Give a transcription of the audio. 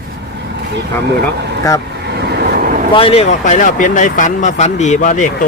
สองสามมื้อเนาะ ครับ ปล่อยเลขออกไปแล้วเป็นไดฝันมาฝันดีบ่เลขโต